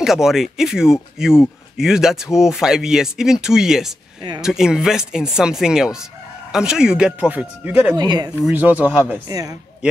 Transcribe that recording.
Think about it. If you use that whole 5 years, even 2 years, to invest in something else, I'm sure you get profit. You get a good result or harvest. Yeah.